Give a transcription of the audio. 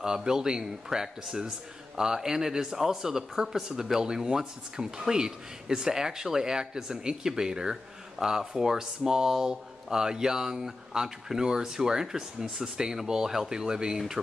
building practices. And it is also the purpose of the building, once it's complete, is to actually act as an incubator for small, young entrepreneurs who are interested in sustainable, healthy living.